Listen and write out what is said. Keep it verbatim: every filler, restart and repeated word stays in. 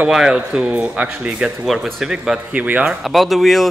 A while to actually get to work with Civic, but here we are. About the wheel,